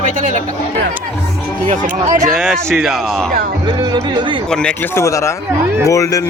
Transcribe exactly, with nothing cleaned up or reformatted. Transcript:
জয় Shriram. Necklace দেবো তারা, golden.